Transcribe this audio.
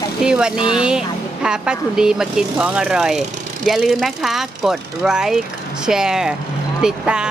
ที่วันนี้พาป้าทุลีมากินของอร่อย อย่าลืมนะคะกดไลค์แชร์ติดตาม